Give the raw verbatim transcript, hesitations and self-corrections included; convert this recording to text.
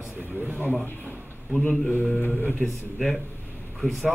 Bahsediyorum ama bunun e, ötesinde kırsal